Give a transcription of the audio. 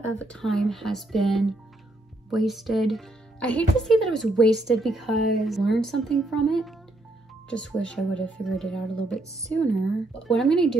Of time has been wasted. I hate to say that it was wasted because I learned something from it. Just wish I would have figured it out a little bit sooner. What I'm gonna do